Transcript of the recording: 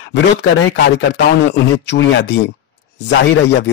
विरोध कर रहे कार्यकर्ताओं ने उन्हें चूड़ियां दी। जाहिर है यह।